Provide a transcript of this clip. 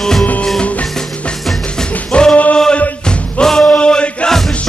Boi, boi, caprichoso.